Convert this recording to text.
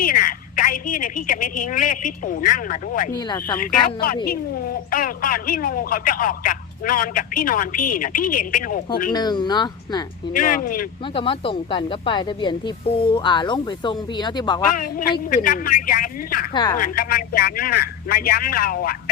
น่ะ ใจพี่เนี่ยพี่จะไม่ทิ้งเลขที่ปู่นั่งมาด้วย นี่แหละสำคัญ แล้วก่อน เนาะพี่ ที่งู เออ ก่อนที่งูเขาจะออกจากนอนจากที่นอนพี่น่ะ พี่เห็นเป็น6 61เนาะน่ะ เห็นบ่ อืม มันก็มาตรงกันกับป้ายทะเบียนที่ปูลงไปส่งพี่เนาะที่บอกว่า เออเหมือน ให้ขึ้น เหมือนกับมาย้ำอ่ะ ค่ะ เหมือนกับมาย้ำอ่ะ มาย้ำเราอ่ะ